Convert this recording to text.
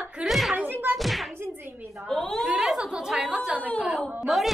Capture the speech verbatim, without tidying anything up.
그래서 당신과 함께 장신주입니다. 그래서 더 잘 맞지 않을까요? 머리.